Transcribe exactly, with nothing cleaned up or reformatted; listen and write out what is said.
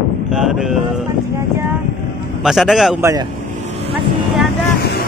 Aduh. Mancing aja. Masih ada nggak umpannya? Masih ada.